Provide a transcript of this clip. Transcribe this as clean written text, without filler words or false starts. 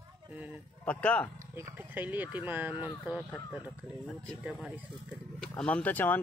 पक्का? एक ठी खैली, एक ममतवा खातिर रखले, टीटा मारी सुतली। ममता चौहान।